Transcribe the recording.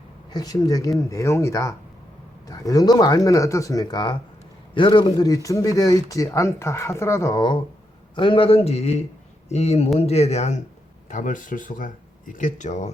핵심적인 내용이다. 자, 이 정도만 알면 어떻습니까? 여러분들이 준비되어 있지 않다 하더라도 얼마든지 이 문제에 대한 답을 쓸 수가 있겠죠.